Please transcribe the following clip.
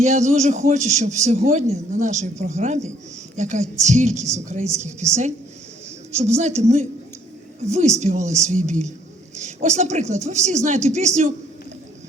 Я дуже хочу, щоб сьогодні на нашій програмі, яка тільки з українських пісень, щоб, знаєте, ми виспівали свій біль. Ось, наприклад, ви всі знаєте пісню.